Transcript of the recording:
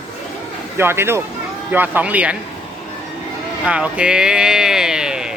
หยอดดิลูก หยอด2 เหรียญ โอเค